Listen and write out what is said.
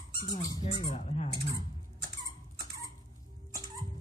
She's not scary without the hat, huh?